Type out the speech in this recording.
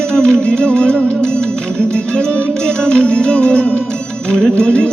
മുകിലോളം മുതുകിക്കളൊലിക്കണ മുകിലോളം മുരസൊലി.